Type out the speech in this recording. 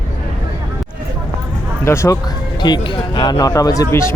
দর্শক, ঠিক 9টা বেজে 20।